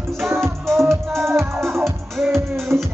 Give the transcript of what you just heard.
Shakoka.